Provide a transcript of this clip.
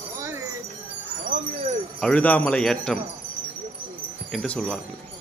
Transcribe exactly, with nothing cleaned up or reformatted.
அழுதாமலை ஏற்றம் என்று சொல்வார்கள்.